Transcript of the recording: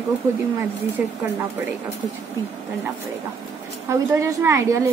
को खुद ही मर्जी से करना पड़ेगा, कुछ भी करना पड़ेगा। अभी तो जस्ट मैं आइडिया ले।